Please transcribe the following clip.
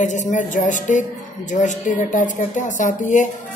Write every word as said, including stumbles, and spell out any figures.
जिसमें joystick joystick attach करते हैं और साथ ही ये।